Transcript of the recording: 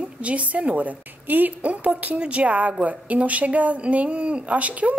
de cenoura. E um pouquinho de água, e não chega nem, acho que